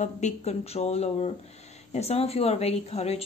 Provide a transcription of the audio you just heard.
Big control over. Yeah, some of you are very courageous.